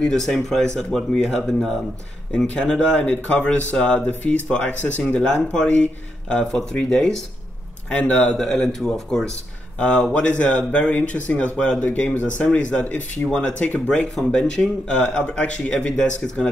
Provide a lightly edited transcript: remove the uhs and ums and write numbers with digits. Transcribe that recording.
The same price that what we have in Canada, and it covers the fees for accessing the LAN party for 3 days, and the LN2, of course. What is very interesting as well at the Gamers Assembly is that if you want to take a break from benching, actually every desk is going to